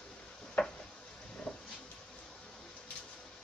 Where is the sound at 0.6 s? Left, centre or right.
Left.